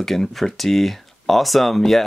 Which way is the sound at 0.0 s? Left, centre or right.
Centre.